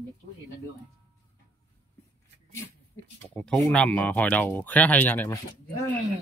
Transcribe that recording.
Một con thú nằm hồi đầu khá hay nha anh em.